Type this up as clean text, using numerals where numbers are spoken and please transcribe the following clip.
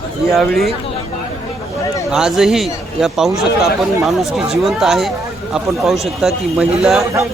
यावेळी आजही या पाहू शकता आपण, माणुसकी जिवंत आहे. आपण पाहू शकता ती महिला.